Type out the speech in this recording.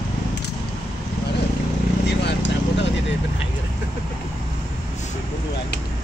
มาเด้อ อาทิตย์ว่าตามคนทั้งอาทิตย์เลยเป็นไห้เลย ผมดูอะไร